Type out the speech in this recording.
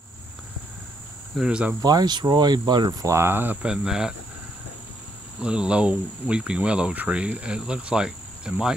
There's a viceroy butterfly up in that little old weeping willow tree. It looks like it might